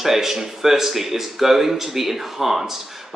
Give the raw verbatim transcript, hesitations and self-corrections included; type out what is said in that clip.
Firstly, is going to be enhanced.